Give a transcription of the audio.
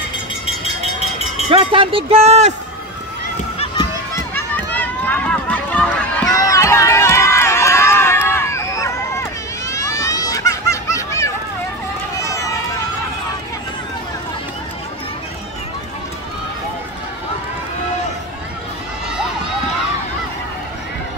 Gas cantik gas.